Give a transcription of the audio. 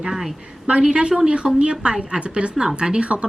ได้ บางทีถ้าช่วงนี้เขาเงียบไปอาจจะเป็นลักษณะของการที่เขากำ